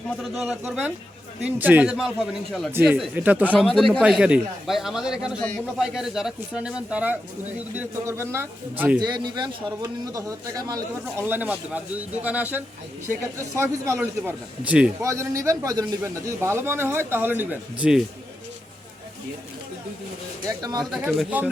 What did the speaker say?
মাত্র যোগাযোগ করবেন, তিনটা সাইজের মাল পাবেন ইনশাআল্লাহ, ঠিক আছে? এটা তো আর আমাদের সম্পূর্ণ পাইকারি। ভাই, আমাদের এখানে সম্পূর্ণ পাইকারি। যারা খুচরা নেবেন তারা শুধু শুধু বিরক্ত করবেন না। আর যে নেবেন সর্বনিম্ন 10,000 টাকায় মাল নিতে পারবেন অনলাইনের মাধ্যমে। আর যদি দোকানে আসেন সেক্ষেত্রে 6 পিস মালও নিতে পারবেন। প্রয়োজনে নেবেন, প্রয়োজনে নেবেন না। যদি ভালো মনে হয় তাহলে নেবেন। একটা মাল দেখেন কম।